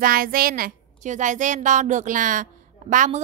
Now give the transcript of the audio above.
Dài gen này, chiều dài gen đo được là 30.